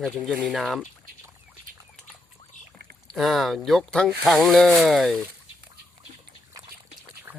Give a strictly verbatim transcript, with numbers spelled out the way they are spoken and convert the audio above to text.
ถึงจะมีน้ำ อ้าวยกทั้งถังเลย